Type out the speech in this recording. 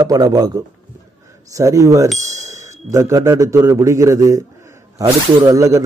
படமாகும். சரி வியூவர்ஸ், இந்த கண்டனத்துடன் முடிகிறது. அடுத்து ஒரு நல்ல.